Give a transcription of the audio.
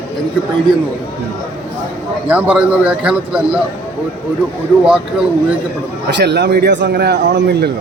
എനിക്ക് പേടിയെന്ന് പറയും. ഞാൻ പറയുന്ന വ്യാഖ്യാനത്തിലല്ല ഒരു വാക്കുകളും ഉപയോഗിക്കപ്പെടുന്നത്. പക്ഷെ എല്ലാ മീഡിയാസും അങ്ങനെ ആണെന്നില്ലല്ലോ.